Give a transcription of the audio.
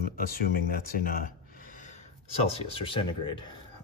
Assuming that's in Celsius or centigrade.